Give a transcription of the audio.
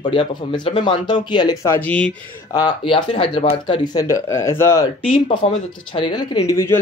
बढ़िया परफॉर्मेंस रहा। मैं मानता हूँ कि एलेक्स हाजी या फिर हैदराबाद का recent as a team performance अच्छा नहीं रहा, लेकिन इंडिविजुअल।